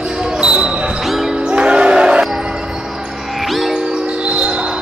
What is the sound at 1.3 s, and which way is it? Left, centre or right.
Music, centre.